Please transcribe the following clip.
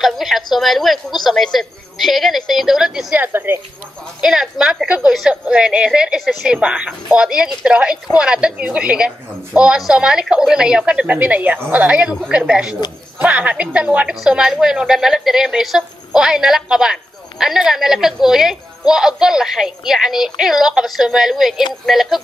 Waxaad Soomaali weyn kugu samaysay sheeganaysa iyo dowladdii Siyaad Barre inaad maanta ka goyso reer SSC ma aha, oo aad iyagii tiraaho inta kuwanaa dad iigu xiga oo aan Soomaali ka urinaya oo ka dhadhaminaya ood ayaga ku karbaashto ma aha. Dhibtan waa dhib Soomaali weyn oo dhan nala dareemayso oo ay nala qabaan. Annagaa nala ka gooyey, waa ogol lahay, yacni ciil loo qabo Soomaali weyn in nala ka.